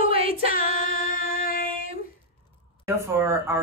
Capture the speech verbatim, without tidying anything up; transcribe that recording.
Giveaway time! For our